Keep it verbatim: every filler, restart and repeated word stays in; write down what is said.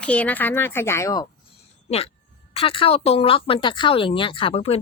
เคนะคะหน้าขยายออก เนี่ย ถ้าเข้าตรงล็อกมันจะเข้าอย่างเงี้ยค่ะเพื่อนๆ